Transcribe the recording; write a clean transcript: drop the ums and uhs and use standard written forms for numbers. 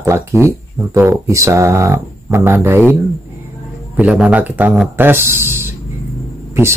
Lagi untuk bisa menandain bila mana kita ngetes bisa.